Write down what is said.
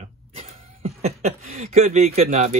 Could be, could not be.